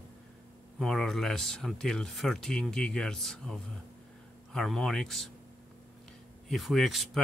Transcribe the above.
more or less until 13 gigahertz of harmonics. If we expand